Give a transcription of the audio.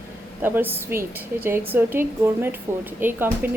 তারপর সুইট, এই যে exotic gourmet food, এই কোম্পানি।